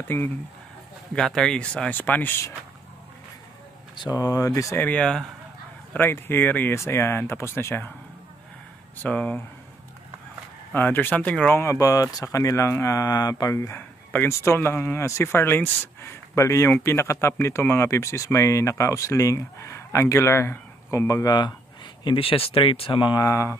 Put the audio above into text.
Ating gutter is Spanish. So this area right here is, ayan, tapos na siya. So there's something wrong about sa kanilang pag-install ng Zephyr lanes. Bali yung pinaka-top nito, mga pips, is may nakausling angular. Kumbaga hindi siya straight sa mga